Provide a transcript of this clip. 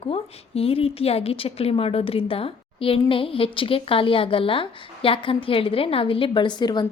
ಈ ರೀತಿಯಾಗಿ ಚಕ್ಲಿ ಮಾಡೋದ್ರಿಂದ ಎಣ್ಣೆ ಹೆಚ್ಚಿಗೆ ಖಾಲಿ ಆಗಲ್ಲ. ಯಾಕಂತ ಹೇಳಿದರೆ ನಾವಿಲ್ಲಿ ಬಳಸಿರುವಂಥ.